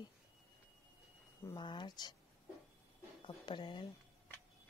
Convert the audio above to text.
March, April.